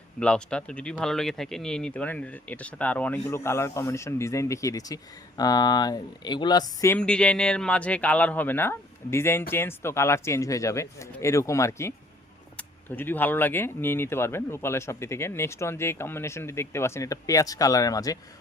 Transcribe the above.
ব্লাউজটা। তো যদি ভালো লেগে থাকে নিয়ে নিতে পারেন। এটার সাথে আরও অনেকগুলো colour combination design দেখিয়ে দিচ্ছি। এগুলা সেম ডিজাইনের মাঝে কালার হবে না, ডিজাইন চেঞ্জ তো কালার চেঞ্জ হয়ে যাবে এরকম আর কি। তো যদি ভালো লাগে নিয়ে নিতে পারবেন রূপালয় শপটি থেকে। নেক্সট ওয়ান যে কম্বিনেশনটি দেখতে পাচ্ছেন, এটা পেঁয়াজ কালারের মাঝে।